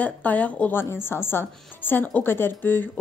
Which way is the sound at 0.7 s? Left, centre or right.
Left.